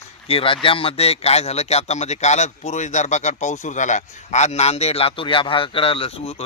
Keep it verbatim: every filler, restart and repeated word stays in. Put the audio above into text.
की राज्यामध्ये काय झालं की आता म्हणजे कालच पूर्व विदर्भाकडे पाऊस सुरू झाला, आज नांदेड, लातूर या भागाकडे लसू.